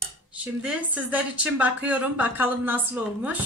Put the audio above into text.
Şimdi sizler için bakıyorum. Bakalım nasıl olmuş.